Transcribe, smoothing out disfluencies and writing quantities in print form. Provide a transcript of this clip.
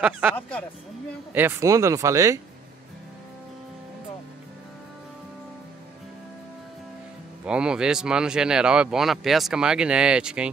Sabe, cara, é fundo mesmo. É funda, não falei? Fundão. Vamos ver se Mano General é bom na pesca magnética, hein?